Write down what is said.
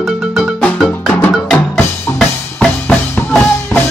(no speech)